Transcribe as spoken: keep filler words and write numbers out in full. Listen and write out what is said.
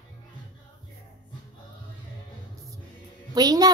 We know.